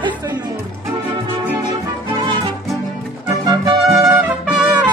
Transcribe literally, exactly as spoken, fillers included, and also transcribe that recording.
Señor.